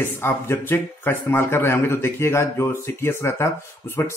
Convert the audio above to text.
आप जब चेक का इस्तेमाल कर रहे होंगे तो देखिएगा जो CTS रहता है उस पर।